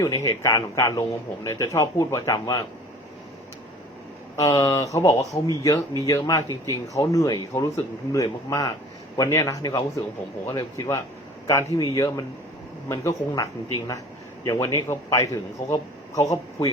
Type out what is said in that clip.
อยู่ในเหตุการณ์ของการลงของผมเนี่ยจะชอบพูดประจำว่า เขาบอกว่าเขามีเยอะมีเยอะมากจริง ๆเขาเหนื่อยเขารู้สึกเหนื่อยมากๆ วันเนี้ยนะในความรู้สึกของผมผมก็เลยคิดว่าการที่มีเยอะมันก็คงหนักจริงๆนะอย่างวันนี้เขาไปถึงเขาก็คุย